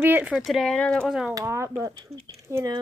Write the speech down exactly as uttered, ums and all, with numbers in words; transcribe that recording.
Be it for today. I know that wasn't a lot, but you know.